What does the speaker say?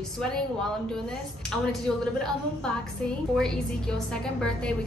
Sweating while I'm doing this. I wanted to do a little bit of unboxing for Ezekiel's second birthday. We